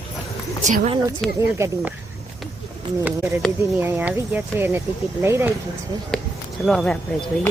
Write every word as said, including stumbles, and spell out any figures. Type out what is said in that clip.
જવાનું છે રેલગાડીમાં. અને અત્યારે દીદીની અહીંયા આવી ગયા છે અને ટિકિટ લઈ રાખી છે. ચલો, હવે આપણે જોઈએ.